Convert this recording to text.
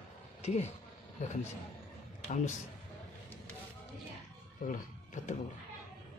ठीक है, रखने से आउनुहोस्, पकड़ो पत्थर पकड़ो।